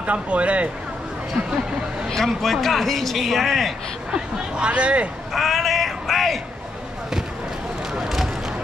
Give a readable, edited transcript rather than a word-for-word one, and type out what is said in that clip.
干贝咧，干贝加鱼翅的。按呢，按呢，哎。